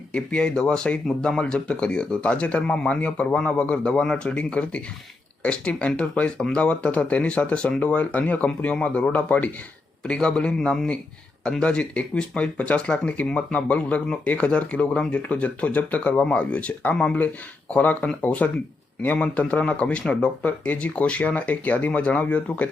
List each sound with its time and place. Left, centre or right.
0.1 s speech: centre
10.0 s speech: centre